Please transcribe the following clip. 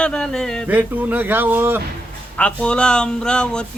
भेटून घ्यावं. अकोला, अमरावती.